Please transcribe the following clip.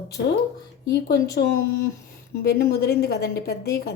ఈ కొంచెం వెన్ను ముదిరింది కదండి, పెద్దవి కదా.